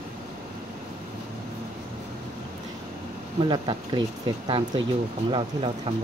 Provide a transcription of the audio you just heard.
เมื่อเราตัดกลีบเสร็จตามตัวยูของเราที่เราทำ